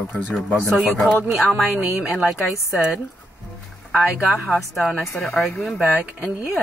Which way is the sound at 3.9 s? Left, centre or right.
Centre.